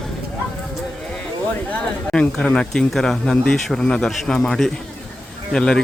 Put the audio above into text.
ಶಂಕರನ ಕಿಂಕರ ನಂದೀಶ್ವರನ ದರ್ಶನ ಮಾಡಿ ಎಲ್ಲರಿಗೂ.